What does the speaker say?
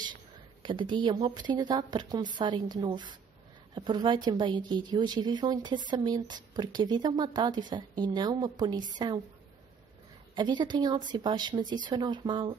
Cada dia é uma oportunidade para começarem de novo. Aproveitem bem o dia de hoje e vivam intensamente, porque a vida é uma dádiva e não uma punição. A vida tem altos e baixos, mas isso é normal.